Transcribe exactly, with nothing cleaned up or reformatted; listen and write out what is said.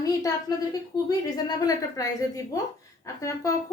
আমি এটা আপনাদেরকে খুবই রিজনেবল একটা প্রাইসে দিব। আপনারা কখন।